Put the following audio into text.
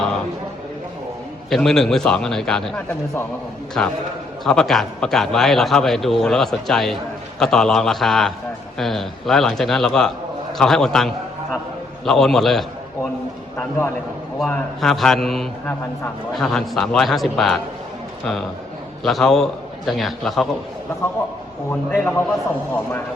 เป็นมือหนึ่งมือสองกันนาฬิกาเนี่ย น่าจะมือสองครับผม ครับเขาประกาศไว้เราเข้าไปดูแล้วก็สนใจก็ต่อรองราคา ใช่ครับ เออแล้วหลังจากนั้นเราก็เขาให้โอนตังค์ ครับ เราโอนหมดเลย โอนตามยอดเลยครับ เพราะว่า 5,000 5,300 5,350 บาทเออแล้วเขายังไงแล้วเขาก็ แล้วเขาก็โอนเอ้ยแล้วเขาก็ส่งของมาครับ